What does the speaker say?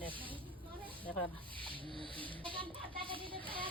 দেখো।